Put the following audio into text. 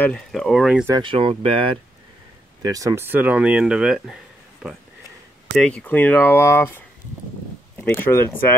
The O-rings actually don't look bad. There's some soot on the end of it, but take you clean it all off. Make sure that it's